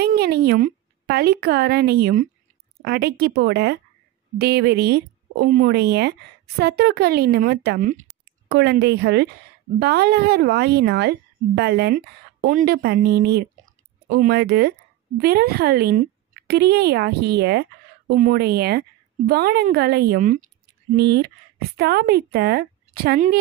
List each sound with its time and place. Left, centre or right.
0.0 s a woman's voice: right